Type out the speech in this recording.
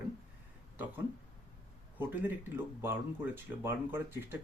তখন হোটেলের একটি লোক বারণ করেছিল, বারণ করার চেষ্টা।